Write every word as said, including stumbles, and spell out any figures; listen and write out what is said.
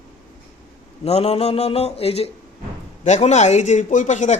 না না না না না, এই যে দেখো না, এই যে ওই পাশে দেখো।